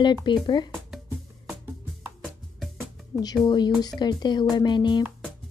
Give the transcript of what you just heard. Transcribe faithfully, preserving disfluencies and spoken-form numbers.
Coloured paper जो use करते हुए मैंने।